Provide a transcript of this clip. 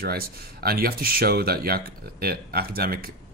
And you have to show that your academic